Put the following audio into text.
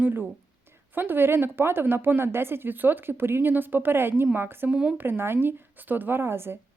Нулю. Фондовий ринок падав на понад 10% порівняно з попереднім максимумом принаймні 102 рази.